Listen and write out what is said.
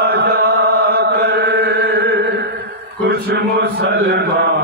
जाकर कुछ मुसलमान।